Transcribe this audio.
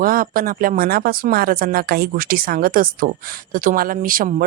आपण आपल्या मनापासून महाराजांना काही गोष्टी सांगत असतो तर तुम्हाला मी 100.